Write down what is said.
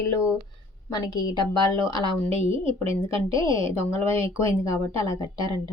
నీళ్ళు మనకి డబ్బాల్లో అలా ఉండేవి. ఇప్పుడు ఎందుకంటే దొంగల భయం ఎక్కువైంది కాబట్టి అలా కట్టారంట.